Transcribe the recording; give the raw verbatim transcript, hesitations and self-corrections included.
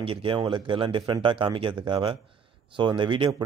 வாங்கியிருக்கேன் உங்களுக்கு எல்லாம் டிஃப்ரெண்ட்டாக காமிக்கிறதுக்காக. ஸோ இந்த வீடியோ.